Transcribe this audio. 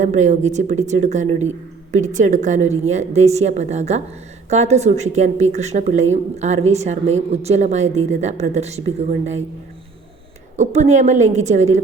പ്രയോഗിച്ച് പിടിച്ചെടുക്കാനൊരുങ്ങിയ ദേശീയ പതാക കാത്തുസൂക്ഷിക്കാൻ പി. കൃഷ്ണപിള്ളയും RV ശർമ്മയും ഉജ്ജ്വലമായ ധീരത പ്രദർശിപ്പിക്കുകയുണ്ടായി. ഉപ്പുനിയമം ലംഘിച്ചവരിൽ.